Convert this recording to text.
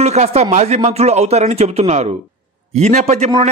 కాస్త మాజీ మంత్రులు అవుతారని చెబుతున్నారు. ఈ నేపథ్యంలోనే.